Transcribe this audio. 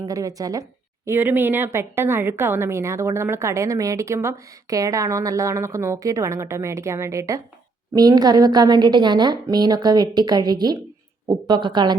കറി വെച്ചാൽ. ഈ ഒരു മീൻ പെട്ടെന്ന് അഴുക്കാവുന്ന മീനാണ്. അതുകൊണ്ട് നമ്മൾ കടയിൽ നിന്ന് മേടിക്കുമ്പം കേടാണോ നല്ലതാണോ എന്നൊക്കെ നോക്കിയിട്ട് വേണം കേട്ടോ മേടിക്കാൻ വേണ്ടിയിട്ട്. മീൻ കറി വെക്കാൻ വേണ്ടിയിട്ട് ഞാൻ മീനൊക്കെ വെട്ടി കഴുകി ഉപ്പൊക്കെ കളഞ്ഞ്.